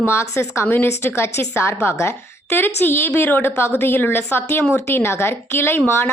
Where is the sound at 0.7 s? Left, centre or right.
Left.